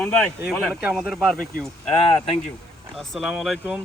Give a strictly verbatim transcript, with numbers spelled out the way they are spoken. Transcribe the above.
ভাই। এই উপলক্ষে আমাদের বারবিকিউ। হ্যাঁ, thank you. আসসালামু আলাইকুম।